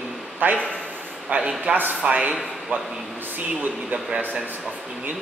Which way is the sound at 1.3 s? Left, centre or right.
Right.